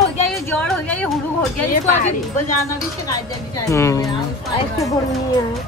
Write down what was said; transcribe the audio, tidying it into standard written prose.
हो गया, ये जोड़ हो गया, ये हुड़ुक हो गया, इसको अभी बजाना भी सिखा दिया बेचारे। ऐसे बोलनी है।